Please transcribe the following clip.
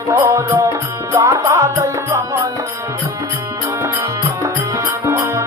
దాతా దైవమని.